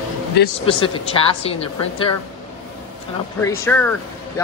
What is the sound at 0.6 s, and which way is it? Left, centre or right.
Speech, centre.